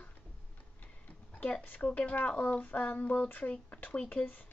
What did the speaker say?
Get School Giver out of World Tree Tweakers.